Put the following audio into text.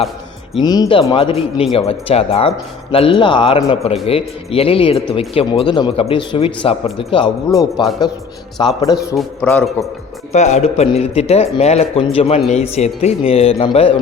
இந்த மாதிரி நீங்கள் வச்சாதான் நல்லா ஆறின பிறகு இலையில எடுத்து வைக்கும் போது நமக்கு அப்படியே ஸ்வீட் சாப்பிட்றதுக்கு அவ்வளோ பார்க்க சாப்பிட சூப்பராக இருக்கும். இப்போ அடுப்பை நிறுத்திட்டு மேலே கொஞ்சமாக நெய் சேர்த்து நம்ம.